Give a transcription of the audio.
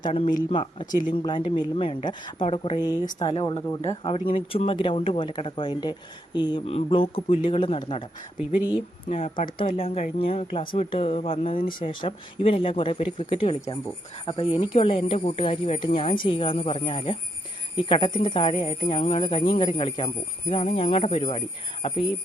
Milma chilling plant മിൽമയുണ്ട്. അപ്പോൾ അവിടെ കുറേ സ്ഥലം ഉള്ളതുകൊണ്ട് അവിടെ ഇങ്ങനെ ചുമ്മാ ഗ്രൗണ്ട് പോലെ കിടക്കും, അതിന്റെ ഈ ബ്ലോക്ക് പുല്ലുകൾ നടന്നിടാം. അപ്പോൾ ഇവർ ഈ പഠിത്തമെല്ലാം കഴിഞ്ഞ് ക്ലാസ് വിട്ട് വന്നതിന് ശേഷം ഇവരെല്ലാം കുറേ പേര് ക്രിക്കറ്റ് കളിക്കാൻ പോകും. അപ്പോൾ എനിക്കുള്ള എന്റെ കൂട്ടുകാരിയുമായിട്ട് ഞാൻ ചെയ്യുക എന്ന് പറഞ്ഞാൽ ഈ കടത്തിന്റെ താഴെയായിട്ട് ഞങ്ങൾ കഞ്ഞിയും കറിയും കളിക്കാൻ പോകും. ഇതാണ് ഞങ്ങളുടെ പരിപാടി. അപ്പോൾ ഈ